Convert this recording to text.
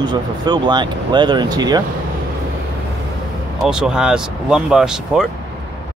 With a full black leather interior. Also has lumbar support.